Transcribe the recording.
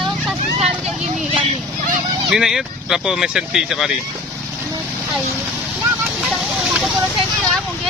Pasti selalu kayak gini kami. Ini naiknya berapa senti setiap hari? 10 cm lah mungkin.